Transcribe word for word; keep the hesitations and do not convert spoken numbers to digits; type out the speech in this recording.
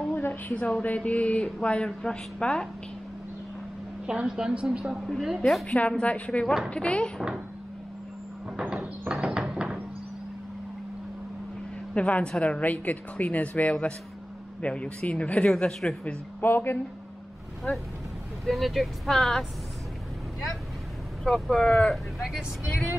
That she's already wire brushed back. Sharon's done some stuff today. Yep, Sharon's actually worked today. The van's had a right good clean as well. This, well, you'll see in the video, this roof was bogging. Look, she's doing the Dukes Pass. Yep. Proper. The biggest scary.